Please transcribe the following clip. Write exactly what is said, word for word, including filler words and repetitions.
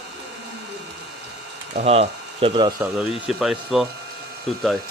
Aha, przepraszam, no widzicie Państwo, tutaj.